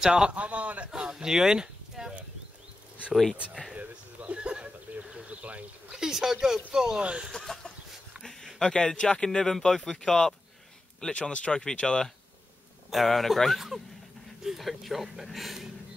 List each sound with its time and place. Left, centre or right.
0.0 s speech: centre
1.1 s speech: centre
3.7 s a sound: right
5.9 s speech: centre
7.0 s speech: right
7.3 s chicken: centre
8.2 s a sound: centre
8.5 s speech: centre
12.9 s speech: centre